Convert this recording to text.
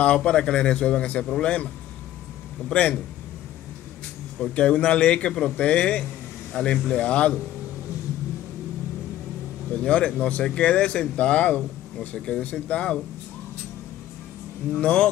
Para que le resuelvan ese problema. ¿Comprende? Porque hay una ley que protege al empleado. Señores, no se quede sentado, no se quede sentado. No.